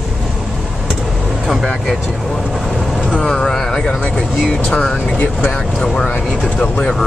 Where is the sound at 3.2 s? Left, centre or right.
Centre.